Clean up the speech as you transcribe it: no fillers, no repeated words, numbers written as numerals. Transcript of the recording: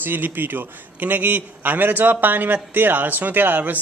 Lipid हो, किनकि हामीहरू जब पानीमा तेल हाल्छौँ, तेल हालेपछि।